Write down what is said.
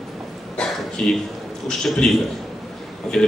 Taki uszczypliwy. Bo kiedy